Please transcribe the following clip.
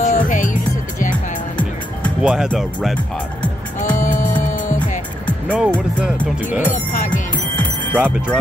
Oh, okay, you just hit the jackpot on here. Well, I had the red pot. Oh, okay. No, what is that? Don't do that. You love pot games. Drop it, drop.